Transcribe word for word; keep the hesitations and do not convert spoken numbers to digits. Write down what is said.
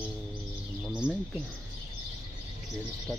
Monumento que él está.